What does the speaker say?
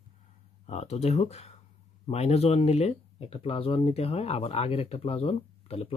তো যাই হোক, -1 নিলে একটা +1 নিতে হয়, আবার আগের একটা +1, তাহলে।